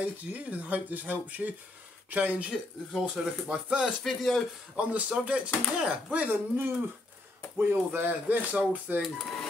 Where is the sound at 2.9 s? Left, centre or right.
Centre.